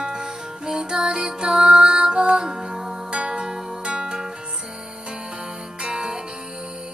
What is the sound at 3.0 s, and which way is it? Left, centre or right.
Music, right.